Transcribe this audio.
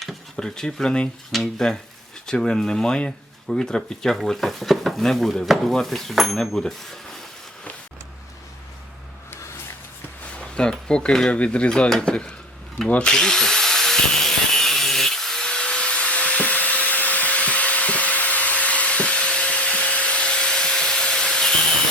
Причіплений, ніде щілин немає, повітря підтягувати не буде, видувати сюди не буде. Так, поки я відрізаю цих два шурупи.